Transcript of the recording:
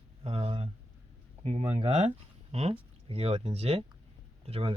궁금한가? 응? 여기가 어딘지?